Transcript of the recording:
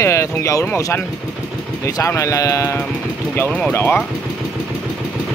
Thùng dầu nó màu xanh, thì sau này là thùng dầu nó màu đỏ.